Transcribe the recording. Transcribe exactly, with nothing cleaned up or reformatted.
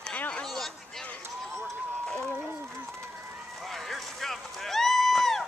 I don't want to. All right, here she comes, Deb.